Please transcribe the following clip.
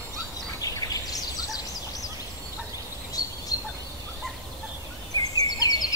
(no speech)